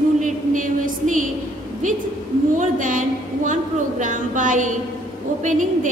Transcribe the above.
Simultaneously with more than one program by opening.